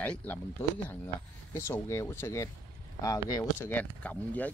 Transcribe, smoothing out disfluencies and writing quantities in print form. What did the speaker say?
Là mình tưới cái thằng cái xô gel oxygen, gel oxygen cộng với.